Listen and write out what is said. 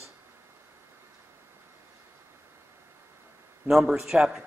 Numbers chapter